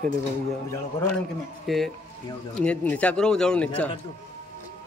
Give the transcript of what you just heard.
ये देखो भैया। उजालो करो ना कि नीचा करो, उजालो नीचा।